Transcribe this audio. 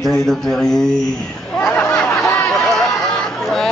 De Perrier.